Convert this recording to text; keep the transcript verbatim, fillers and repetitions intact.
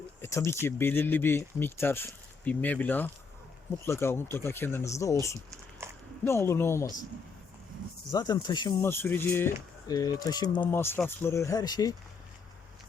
E, tabii ki belirli bir miktar, bir meblağ mutlaka mutlaka kenarınızda olsun. Ne olur ne olmaz. Zaten taşınma süreci, e, taşınma masrafları, her şey.